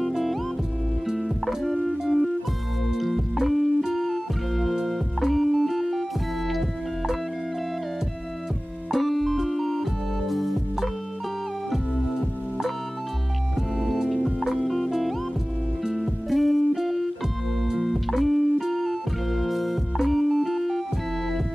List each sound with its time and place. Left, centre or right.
1.1 s music: centre
8.9 s music: centre